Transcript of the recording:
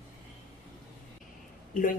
Lo